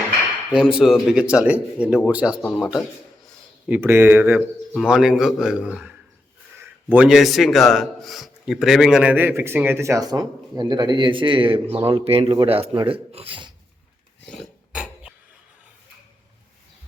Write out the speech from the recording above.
Frames బిగించాలి, ఇవన్నీ ఊడ్చేస్తాం అనమాట. ఇప్పుడు రేపు మార్నింగ్ భోజనం చేసి ఇంకా ఈ ఫ్రేమింగ్ అనేది ఫిక్సింగ్ అయితే చేస్తాం. అన్నీ రెడీ చేసి మన వాళ్ళు పెయింట్లు కూడా వేస్తున్నాడు.